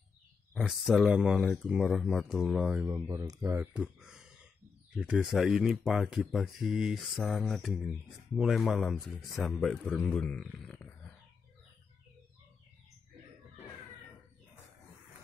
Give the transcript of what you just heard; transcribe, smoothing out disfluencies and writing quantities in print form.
Assalamualaikum warahmatullahi wabarakatuh. Di desa ini pagi-pagi sangat dingin, mulai malam sih sampai berembun.